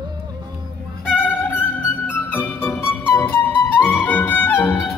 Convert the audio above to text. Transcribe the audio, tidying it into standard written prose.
(no speech)